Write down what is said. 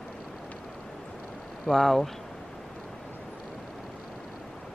Wow.